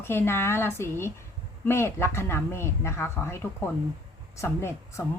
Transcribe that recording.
เคนะราศี เมษลัคนาเมษนะคะ ขอให้ทุกคนสำเร็จสม